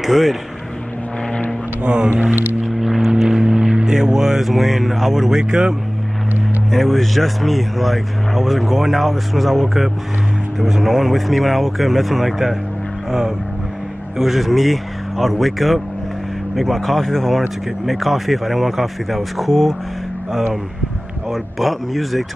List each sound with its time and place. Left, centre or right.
0.0 s speech: centre
1.8 s speech: right
2.8 s speech: centre
6.7 s speech: centre
14.1 s speech: centre
21.3 s speech: centre